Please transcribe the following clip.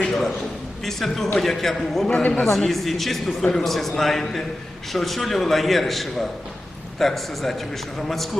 Після того, як я був обраний на з'їзді, чисту хвилю всі знаєте, що очолювала Єришева, так сказати, вищу громадську.